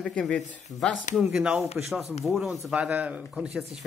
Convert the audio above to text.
Entwickeln wird. Was nun genau beschlossen wurde und so weiter, konnte ich jetzt nicht.